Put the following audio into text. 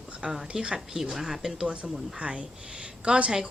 ที่ขัดผิวนะคะ เป็นตัวสมุนไพร ก็ใช้